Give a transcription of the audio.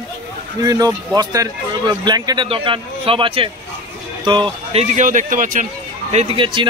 বিভিন্ন বস্ত্রের ব্ল্যাঙ্কেটের দোকান সব আছে। তো এইদিকেও দেখতে পাচ্ছেন, এইদিকে চীনা।